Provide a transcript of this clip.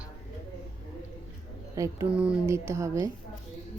আর একটু নুন দিতে হবে।